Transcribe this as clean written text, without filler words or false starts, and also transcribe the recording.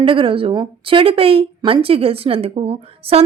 పండుగ రోజు చెడుపై మంచి గెలిచినందుకు.